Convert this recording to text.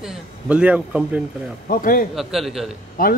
बल्दिया को कंप्लेन करें आप? हाँ, करे। करे।